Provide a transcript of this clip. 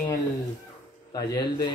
En el taller de